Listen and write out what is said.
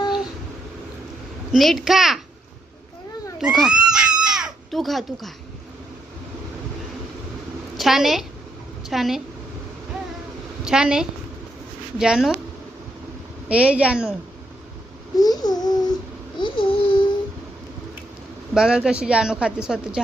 नीट खा. तू खा, तू खा, तू खा. छान आहे, छान आहे, छान आहे. जानू, ए जानू, बघा कशी जानू खाते स्वतःच्या.